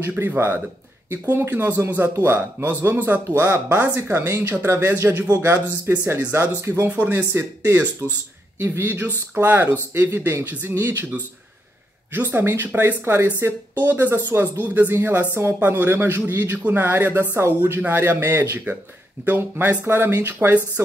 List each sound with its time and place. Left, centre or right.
0.0 s speech: right